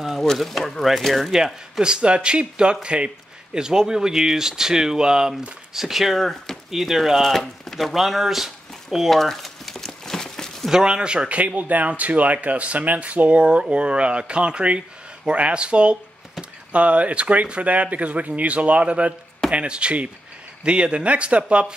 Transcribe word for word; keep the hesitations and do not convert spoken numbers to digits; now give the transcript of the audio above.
Uh, where's it? Right here. Yeah, this uh, cheap duct tape is what we will use to um, secure either um, the runners or the runners are cabled down to like a cement floor or uh, concrete or asphalt. Uh, it's great for that because we can use a lot of it and it's cheap. The, uh, the next step up